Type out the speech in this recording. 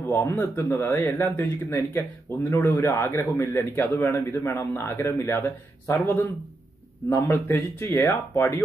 വന്നെത്തുന്നത്. അതായത് എല്ലാം ത്യജിക്കുന്നത്, എനിക്ക് ഒന്നിനോട് ഒരു ആഗ്രഹവുമില്ല, എനിക്ക് അത് വേണം ഇത് വേണം എന്ന് ആഗ്രഹമില്ലാതെ സർവ്വതും നമ്മൾ ത്യജിച്ച് ആ പടി.